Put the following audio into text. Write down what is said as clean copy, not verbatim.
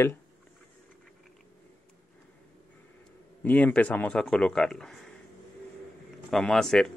Y empezamos a colocarlo. Vamos a hacer